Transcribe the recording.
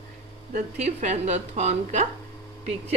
The Thief and the Thorn का picture.